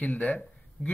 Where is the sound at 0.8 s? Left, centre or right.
Centre.